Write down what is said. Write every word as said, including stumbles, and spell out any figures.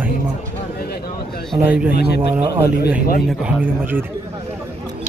अला इब्राहीम व अला आलि इब्राहीम इन्नका हमीदुम मजीद।